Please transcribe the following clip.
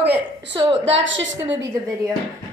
Okay, so that's just gonna be the video.